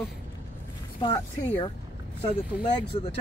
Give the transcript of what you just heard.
Spots here so that the legs of the